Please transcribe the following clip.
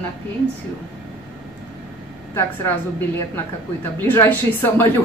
На пенсию. Так сразу билет на какой-то ближайший самолет.